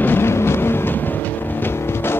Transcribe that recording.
(no speech)